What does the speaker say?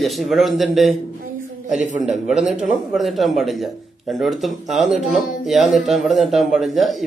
പക്ഷെ ഇവിടെ എന്തുണ്ട്? അലിഫുണ്ട്. ഇവിടെ നീട്ടണം, ഇവിടെ നീട്ടാൻ പാടില്ല. രണ്ടിടത്തും ആ നീട്ടണം, യാ നീട്ടാൻ, ഇവിടെ നീട്ടാൻ പാടില്ല.